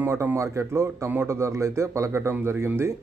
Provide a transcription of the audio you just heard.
Tomato మార్కెట్లో tomato ధరలు అయితే పలకటం జరిగింది.